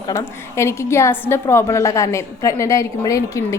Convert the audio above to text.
എനിക്ക് ഗ്യാസിന്റെ പ്രോബ്ലം ഉള്ള കാരണം പ്രഗ്നന്റ് ആയിരിക്കുമ്പോഴേ എനിക്കുണ്ട്.